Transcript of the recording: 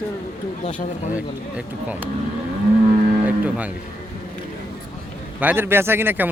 একটু 10,000 কমই বলে। একটু কম, একটু ভাঙি। ভাইদের বেচা কিনা কেমন?